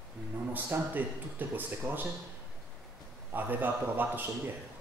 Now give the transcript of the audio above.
Nonostante tutte queste cose, aveva provato sollievo.